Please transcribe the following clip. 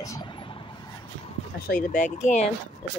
I'll show you the bag again. There's a